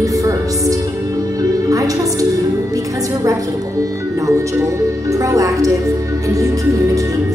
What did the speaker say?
First. I trust you because you're reputable, knowledgeable, proactive, and you communicate.